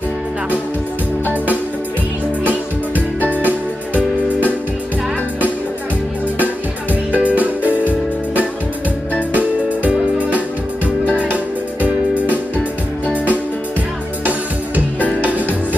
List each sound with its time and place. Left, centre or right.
3.2 s music: left
3.4 s music: right
7.1 s music: right
9.3 s music: right
15.0 s music: left